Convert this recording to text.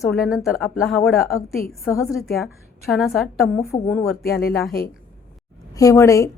सोडल्यानंतर आपला हा वडा अगदी सहजरित्या छान असा टम्म फुगून वरती आलेला आहे. हे वडे.